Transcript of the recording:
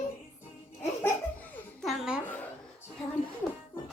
Tamam. Tamam.